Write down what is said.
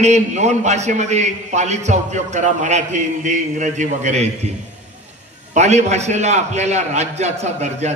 आणि नोन भाषेमध्ये पालीचा उपयोग करा, मराठी, हिंदी, इंग्रजी वगैरे येतील. पाली भाषेला आपल्याला राज्याचा दर्जा.